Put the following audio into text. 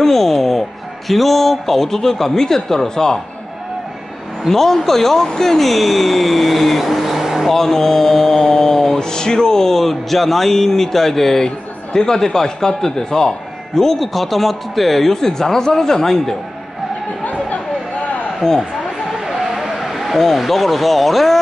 でも昨日か一昨日か見てったらさ、なんかやけに白じゃないみたいでデカデカ光っててさ、よく固まってて、要するにザラザラじゃないんだよ。うん。うん、だからさ、あれ？